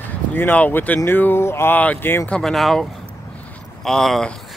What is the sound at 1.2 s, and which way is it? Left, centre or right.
Speech, left.